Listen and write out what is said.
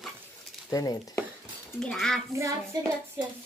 Tenete. Grazie. Grazie, grazie.